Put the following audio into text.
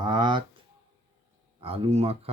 ভাত, আলু মাখা।